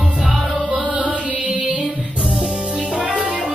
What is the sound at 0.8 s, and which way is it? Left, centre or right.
Music, right.